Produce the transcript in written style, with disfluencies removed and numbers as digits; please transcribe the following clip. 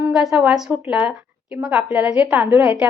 असा वास सुटला की मग आपल्याला जे तांदूळ आहे ते.